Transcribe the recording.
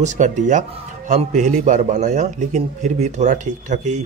Use कर दिया। हम पहली बार बनाया, लेकिन फिर भी थोड़ा ठीक ठाक ही।